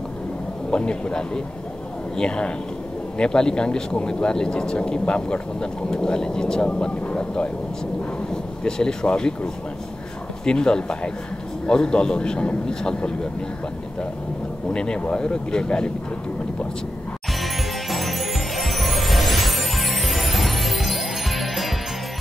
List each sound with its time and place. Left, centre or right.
0.7 s speech: left
8.6 s speech: centre
14.7 s speech: centre
17.3 s music: centre